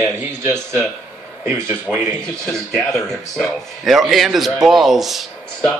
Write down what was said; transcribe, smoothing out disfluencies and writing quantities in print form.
And he's just... He was just waiting to gather himself. Yeah, and his balls. Stop.